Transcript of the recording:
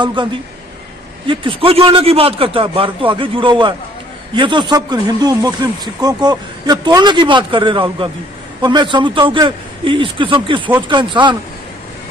राहुल गांधी ये किसको जोड़ने की बात करता है? भारत तो आगे जुड़ा हुआ है। ये तो सब हिंदू, मुस्लिम, सिखों को ये तोड़ने की बात कर रहे हैं राहुल गांधी। और मैं समझता हूं कि इस किस्म की सोच का इंसान।